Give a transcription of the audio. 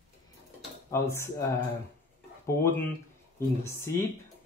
Als Boden in das Sieb.